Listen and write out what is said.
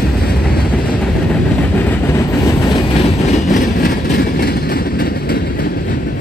(no speech)